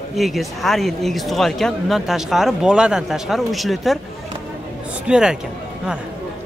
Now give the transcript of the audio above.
Egiz, har yil egiz tug'ar ekan. Undan tashqari, boladan tashqari 3 litr sut berar ekan. Mana.